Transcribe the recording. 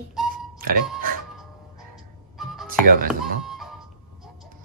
あれ？違うのよ、その。